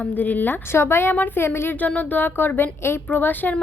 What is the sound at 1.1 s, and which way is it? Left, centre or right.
Speech, left.